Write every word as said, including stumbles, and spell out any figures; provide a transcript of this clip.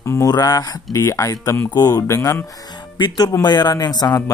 murah di itemku dengan fitur pembayaran yang sangat baik.